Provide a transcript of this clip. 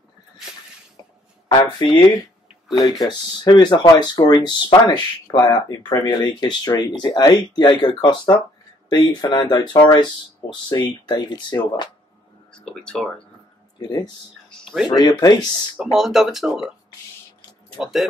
And for you, Lucas, who is the highest scoring Spanish player in Premier League history? Is it A, Diego Costa, B, Fernando Torres, or C, David Silva? It's got to be Torres, isn't it? It is. Really? Three apiece. But more than David Silva? What day?